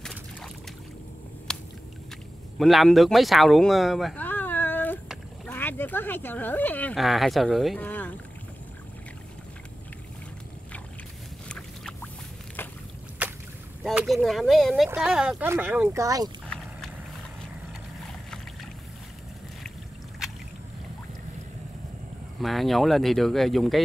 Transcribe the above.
Mình làm được mấy sào ruộng ba? Có ba thì có 2 sào rưỡi nè. À, 2 sào rưỡi. À. Rồi chừng nào mới có mạng mình coi. Mà nhổ lên thì được dùng cái.